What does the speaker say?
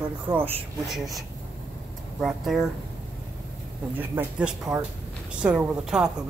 Right across, which is right there, and just make this part sit over the top of